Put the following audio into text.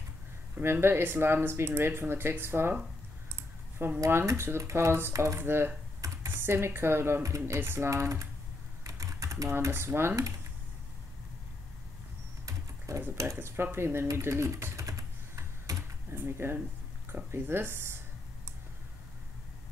Remember, sline has been read from the text file from 1 to the pos of the semicolon in sline minus 1. Close the brackets properly, and then we delete. And we go and copy this.